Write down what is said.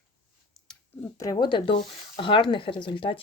приводить до гарних результатів.